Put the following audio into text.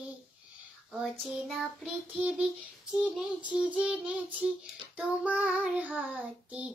অচেনা পৃথিবী চিনেছি জেনেছি তোমার হাতটি।